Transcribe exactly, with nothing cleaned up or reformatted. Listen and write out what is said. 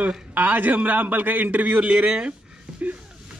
आज हम रामपाल का इंटरव्यू ले रहे हैं।